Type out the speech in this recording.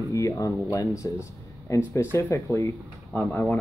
E on lenses. And specifically, I want